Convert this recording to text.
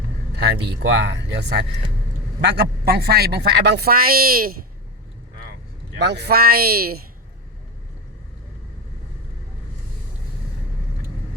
ทางดีกว่าเลี้ยวซ้าย บังกับบังไฟบังไฟอ่ะบังไฟ บังไฟ